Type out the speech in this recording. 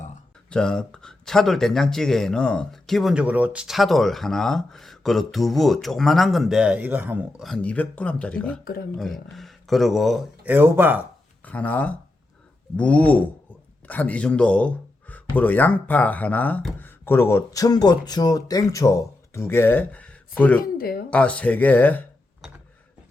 자, 차돌 된장찌개에는 기본적으로 차돌 하나, 그리고 두부 조그만한 건데 이거 한 200g짜리가. 200g 돼요. 그리고 애호박 하나, 무 한 이 정도, 그리고 양파 하나, 그리고 청고추 땡초 2개, 그리고 세 개인데요. 아, 3개.